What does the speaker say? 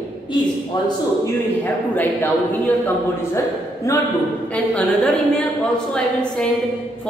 Is also you will have to write down in your composition notebook. And another email also I will send.